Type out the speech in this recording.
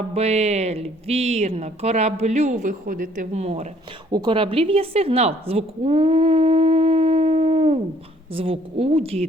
Корабель, вірно, кораблю виходити в море. У кораблів є сигнал, звук У. Звук У, діти.